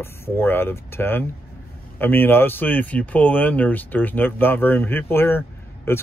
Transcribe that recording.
4 out of 10. I mean, obviously, if you pull in, there's not very many people here. It's